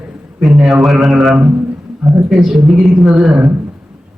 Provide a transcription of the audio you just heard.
പിന്നെ ഉപകരണങ്ങളാണ്. അതൊക്കെ ശുദ്ധീകരിക്കുന്നതിന്.